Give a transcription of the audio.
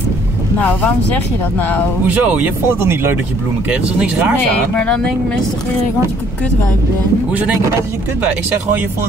Nou, waarom zeg je dat nou? Hoezo? Je vond het toch niet leuk dat je bloemen kreeg? Er is toch niks raars aan? Nee, maar dan denken mensen toch weer dat ik hartstikke kutwijf ben. Hoezo denken mensen dat je kutwijf? Ik zeg gewoon, je vond